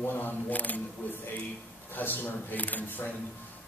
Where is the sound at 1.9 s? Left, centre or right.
Left.